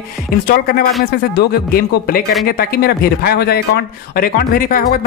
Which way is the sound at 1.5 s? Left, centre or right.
Left.